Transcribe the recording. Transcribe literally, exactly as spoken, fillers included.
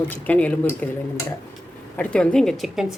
Chicken எலும்பு இருக்குது இதில் இந்த முறை. அடுத்து வந்து இங்கே சிக்கன்.